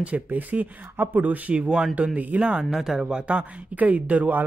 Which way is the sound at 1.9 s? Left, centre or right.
Right.